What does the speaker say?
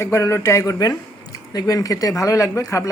একবার হলেও ট্রাই করবেন, দেখবেন খেতে ভালো লাগবে, খারাপ।